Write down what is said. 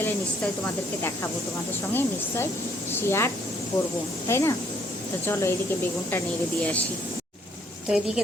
নিশ্চয় তোমাদেরকে দেখাবো, তোমাদের সঙ্গে নিশ্চয় শেয়ার করব, তাই না? তো চলো এদিকে বেগুনটা নেড়ে দিয়ে আসি। তো এদিকে।